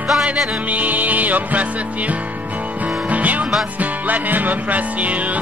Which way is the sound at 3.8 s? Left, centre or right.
Right.